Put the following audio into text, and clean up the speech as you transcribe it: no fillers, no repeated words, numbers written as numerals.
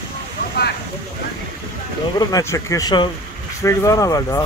Dobro, neće kiša svih dana valjda, a?